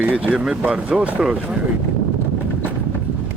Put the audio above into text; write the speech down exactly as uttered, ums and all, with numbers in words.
Jedziemy bardzo ostrożnie.